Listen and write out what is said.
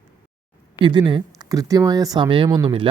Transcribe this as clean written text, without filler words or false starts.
ഇതിന് കൃത്യമായ സമയമൊന്നുമില്ല.